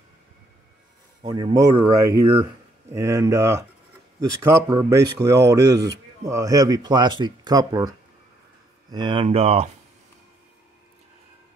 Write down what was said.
On your motor right here, and this coupler, basically all it is is a heavy plastic coupler, and